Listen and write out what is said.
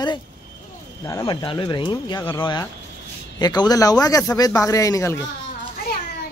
अरे दाना मत डालो इब्राहिम, क्या कर रहा हो यार? ये कबूतर ला हुआ है क्या? सफेद भाग रहा है निकल के।